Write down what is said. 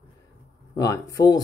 Right, 4